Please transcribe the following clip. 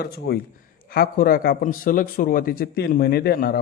खर्च होईल. हा खुराक आपण सलग सुरुवातीचे 3 महिने देणार आहोत.